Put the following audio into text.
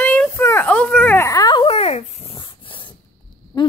For over an hour.